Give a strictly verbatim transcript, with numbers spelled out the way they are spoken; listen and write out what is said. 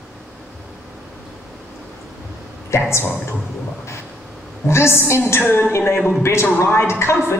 That's what I'm talking about. This in turn enabled better ride comfort.